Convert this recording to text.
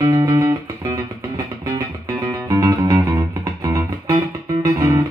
(no speech)